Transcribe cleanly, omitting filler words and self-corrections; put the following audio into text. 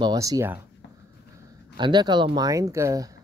Bawa sial. Anda kalau main ke